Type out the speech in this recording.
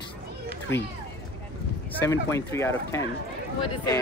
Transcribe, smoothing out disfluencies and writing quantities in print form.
3. 7.3 out of 10. What is it?